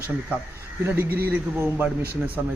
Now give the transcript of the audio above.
ശ്രമിക്കാം. പിന്നെ ഡിഗ്രിയിലേക്ക് പോകുമ്പോൾ അഡ്മിഷൻ സമയത്ത്.